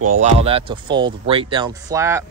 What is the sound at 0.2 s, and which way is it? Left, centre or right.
Speech, centre.